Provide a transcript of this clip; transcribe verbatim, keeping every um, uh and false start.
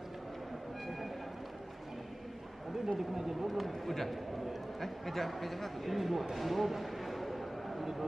Tadi udah di meja dua belum? Udah. Eh, meja meja satu. Ini dua, dua udah. Meja dua.